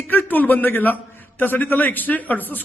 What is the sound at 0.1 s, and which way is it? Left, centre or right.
A man's voice, left.